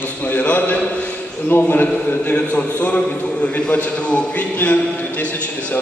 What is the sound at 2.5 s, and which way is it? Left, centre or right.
A man's voice, left.